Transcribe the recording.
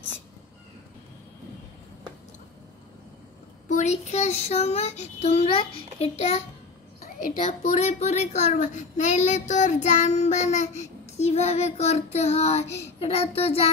পরীক্ষার সময় তোমরা এটা পড়ে পড়ে করবা, নাইলে তো আর জানবে না কিভাবে করতে হয়, এটা তো।